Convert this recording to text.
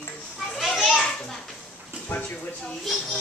Watch your what you eat.